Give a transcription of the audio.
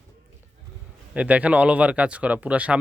এই দেখেন all over কাজ করা, পুরো সামনে।